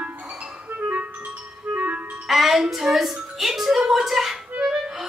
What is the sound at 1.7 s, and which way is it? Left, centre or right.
Clarinet, right.